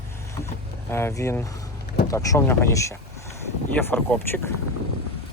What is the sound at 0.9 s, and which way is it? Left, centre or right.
Speech, centre.